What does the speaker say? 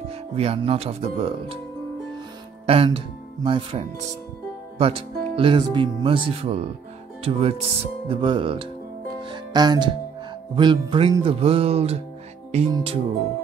We are not of the world. And my friends, but let us be merciful towards the world and will bring the world into